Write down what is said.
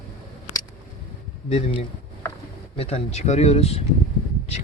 Dediğim gibi metalini çıkarıyoruz.